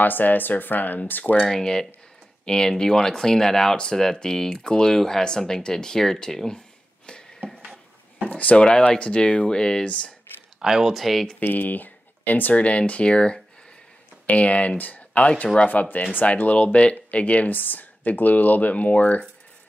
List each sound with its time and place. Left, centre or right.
0.0 s speech: left
1.5 s speech: centre
7.1 s a sound: left
8.3 s a sound: left
8.8 s speech: left
10.6 s speech: centre
11.3 s speech: left